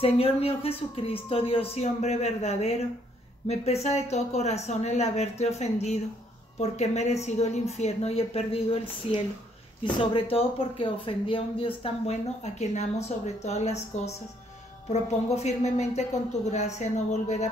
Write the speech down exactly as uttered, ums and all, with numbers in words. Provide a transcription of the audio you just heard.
Señor mío Jesucristo, Dios y hombre verdadero, me pesa de todo corazón el haberte ofendido, porque he merecido el infierno y he perdido el cielo, y sobre todo porque ofendí a un Dios tan bueno, a quien amo sobre todas las cosas. Propongo firmemente con tu gracia no volver a